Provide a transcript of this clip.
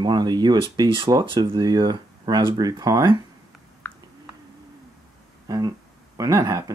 One of the USB slots of the Raspberry Pi, and when that happens,